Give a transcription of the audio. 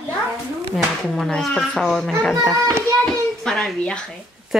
Mira qué mona es, por favor, me encanta. Para el viaje.